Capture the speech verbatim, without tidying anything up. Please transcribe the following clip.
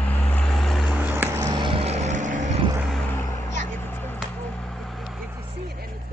Yeah. If it's gonna go, if, if you see it and it's.